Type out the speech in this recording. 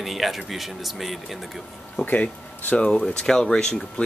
Any attribution is made in the GUI. Okay, so it's calibration complete.